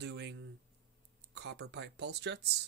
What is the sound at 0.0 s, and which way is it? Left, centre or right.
Speech, right.